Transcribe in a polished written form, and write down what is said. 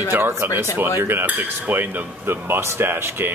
Dark on this one. You're gonna have to explain the mustache game.